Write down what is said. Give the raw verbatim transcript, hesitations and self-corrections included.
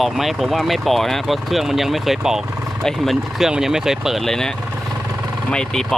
อกไหมผมว่าไม่ปอกนะเพราะเครื่องมันยังไม่เคยปอกเอ้ยมันเครื่องมันยังไม่เคยเปิดเลยนะ ไม่ตีปอก